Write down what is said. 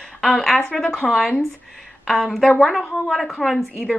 As for the cons, there weren't a whole lot of cons either.